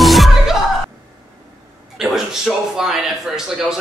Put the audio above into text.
It was so fine at first. I was